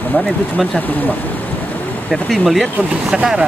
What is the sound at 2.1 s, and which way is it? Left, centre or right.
Speech, centre.